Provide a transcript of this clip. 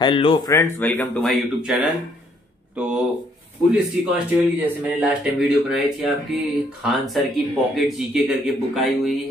Hello friends, welcome to my YouTube channel. तो police की constable की जैसे मैंने last time video बनाई थी आपकी, खान सर की पॉकेट जीके करके बुक आई हुई।